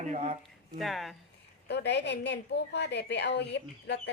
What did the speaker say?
นี่ออก จ้า ตัวใดเน้นๆ ปู่ พอได้ไปเอาหยิบลอตเตอ